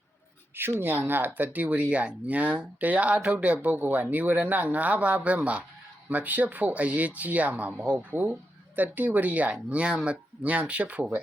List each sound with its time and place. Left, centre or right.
0.5 s speech: right